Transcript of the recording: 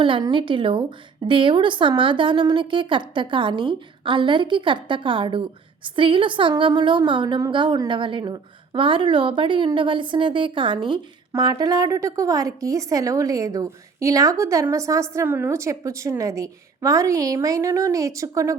లన్నిటిలో దేవుడు సమాధానమునకే కర్త కాని అల్లరికి కర్త కాడు. స్త్రీలు సంఘములో మౌనముగా ఉండవలెను. వారు లోబడి ఉండవలసినదే కాని మాటలాడుటకు వారికి సెలవు లేదు. ఇలాగు ధర్మశాస్త్రమును చెప్పుచున్నది. వారు ఏమైనను నేర్చుకొన.